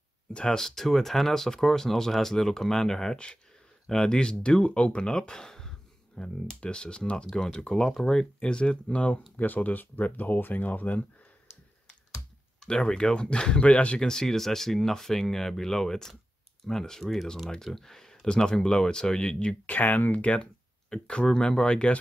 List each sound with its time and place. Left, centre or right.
0.3 s speech: left
0.6 s speech: centre
7.2 s speech: centre
7.5 s speech: left
7.8 s speech: centre
9.4 s speech: left
12.6 s speech: left
13.9 s speech: centre
19.6 s speech: left
20.9 s speech: left